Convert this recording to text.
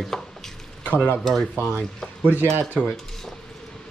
Cut it up very fine. What did you add to it?